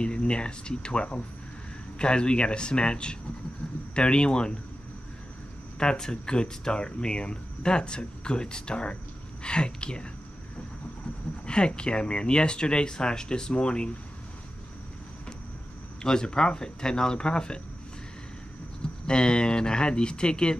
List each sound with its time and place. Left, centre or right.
0.0 s speech: centre
5.8 s speech: centre
11.4 s speech: centre
16.0 s speech: centre
18.8 s speech: centre